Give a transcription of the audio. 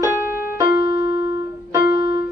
(no speech)